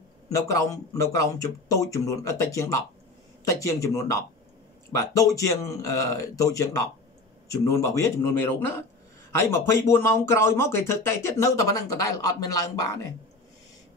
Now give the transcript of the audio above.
នៅក្រោមតូចចំនួនតិចជាង10 តិចជាងចំនួន10 បាទ តូចជាង10 ចំនួនរបស់វា ចំនួនមេរោគណា។ ហើយ24ម៉ោងក្រោយមក គេធ្វើតេស្តទៀត នៅតែប៉ុណ្ណឹងដដែល អត់មានឡើងបានទេ។